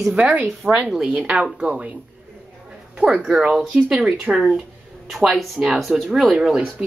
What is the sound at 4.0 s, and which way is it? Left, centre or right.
Speech, centre.